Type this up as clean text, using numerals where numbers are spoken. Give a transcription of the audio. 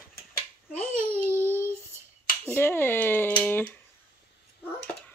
Yay.